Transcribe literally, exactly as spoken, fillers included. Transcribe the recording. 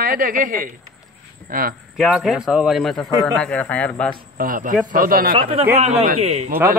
एडे के है। हां क्या के सौ बारी मैं तो सौदा ना करा यार बस। हां बस सौदा ना कर। मोबाइल।